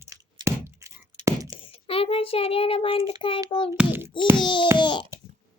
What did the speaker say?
Arkadaşlar, yara bandı kayboldu. İyi.